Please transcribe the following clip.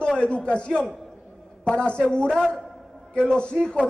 Educación para asegurar que los hijos